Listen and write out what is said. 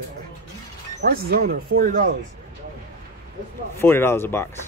Price is on there, $40. $40 a box.